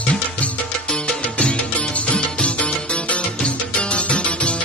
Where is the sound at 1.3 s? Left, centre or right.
Left.